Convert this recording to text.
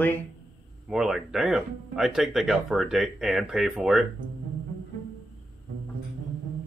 More like, damn, I take that guy for a date and pay for it.